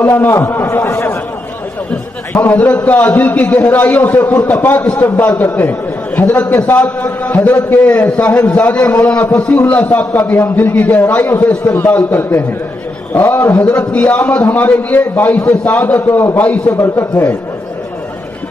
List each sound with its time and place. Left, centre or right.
0.0 s a man's voice: left
2.3 s a man's voice: left
16.7 s a man's voice: left